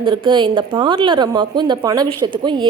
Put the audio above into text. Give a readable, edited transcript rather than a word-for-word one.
இருக்கு. இந்த பார்லர் அம்மாக்கும் இந்த பண விஷயத்துக்கும்.